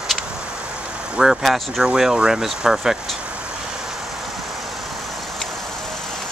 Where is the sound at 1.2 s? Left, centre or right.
Centre.